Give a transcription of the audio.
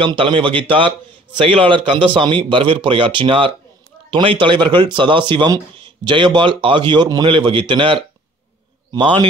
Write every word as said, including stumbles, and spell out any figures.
தலைமை வகித்தார். செயலாளர் கந்தசாமி வரவேற்புரையாற்றினார். துணைத் தலைவர்கள் சதாசிவம், ஜெயபால் ஆகியோர் முன்னிலை வகித்தனர். மாநில.